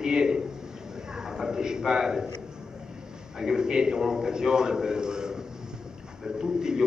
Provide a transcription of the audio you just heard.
A partecipare, anche perché è un'occasione per tutti gli